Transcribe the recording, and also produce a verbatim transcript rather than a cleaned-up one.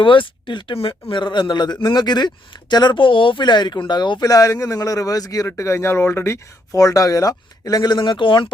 Reverse tilt mirror എന്നുള്ളത്. നിങ്ങൾക്കിത് ചിലപ്പോൾ ഓഫിലായിരിക്കും ഉണ്ടാകുക. ഓഫിലായെങ്കിൽ നിങ്ങൾ റിവേഴ്സ് ഗിയർ ഇട്ട് കഴിഞ്ഞാൽ ഓൾറെഡി ഫോൾഡ് ആകുകയില്ല. ഇല്ലെങ്കിൽ നിങ്ങൾക്ക് ഓൺ.